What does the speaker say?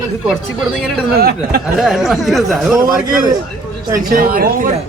കുറച്ച് ഇവിടുന്ന് ഇങ്ങനെ ഇടുന്നുണ്ട്. അല്ല. പക്ഷേ.